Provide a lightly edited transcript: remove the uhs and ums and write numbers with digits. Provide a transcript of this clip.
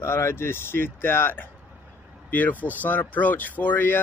Thought I'd just shoot that beautiful sun approach for you.